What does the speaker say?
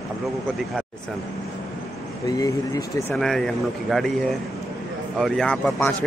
आप लोगों को दिखा स्टेशन। तो ये हिलजी स्टेशन है, ये हम लोग की गाड़ी है। और यहाँ पर 5